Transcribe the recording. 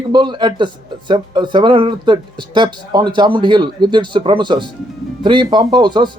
Bull at 700 steps on Chamundi Hill with its premises, 3 pump houses,